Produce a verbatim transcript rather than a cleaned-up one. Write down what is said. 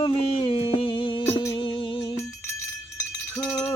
তুমি।